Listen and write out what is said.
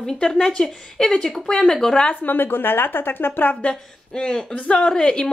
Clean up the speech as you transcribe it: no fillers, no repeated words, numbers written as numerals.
W internecie i wiecie, kupujemy go raz, mamy go na lata tak naprawdę, wzory i